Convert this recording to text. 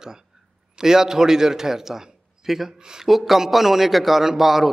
या थोड़ी देर ठहरता है, ठीक है। वो कंपन होने के कारण बाहर।